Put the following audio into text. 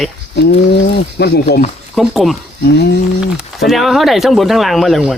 มันกลม กลม ๆ แสดงว่าเขาได้ทั้งบนทั้งล่างมาแล้วงวด